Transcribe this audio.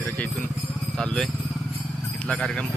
इथून चाललोय. इथला कार्यक्रम.